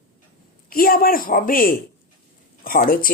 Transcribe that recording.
কি আবার হবে? খরচে।